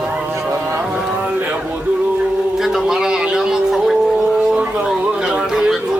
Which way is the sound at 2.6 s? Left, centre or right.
Centre.